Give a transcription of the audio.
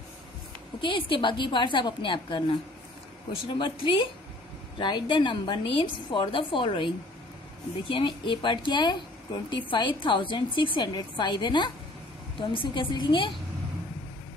Okay, इसके बाकी parts आप अपने आप करना। Question number 3, write the number names for the following. देखिए हमें ए पार्ट क्या है, 25,605 है ना, तो हम इसको कैसे लिखेंगे?